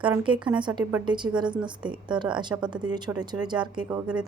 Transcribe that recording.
कारण केक खाण्यासाठी बड्डेची गरज नसते. तर अशा पद्धतीचे छोटे छोटे जार केक वगैरे.